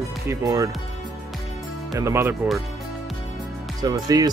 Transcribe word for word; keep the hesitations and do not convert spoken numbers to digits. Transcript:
Keyboard, and the motherboard. So with these